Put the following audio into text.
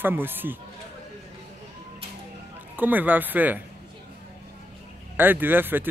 Femme aussi. Comment il va faire? Elle devait fêter.